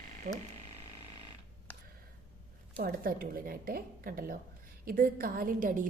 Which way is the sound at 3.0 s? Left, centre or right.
Right.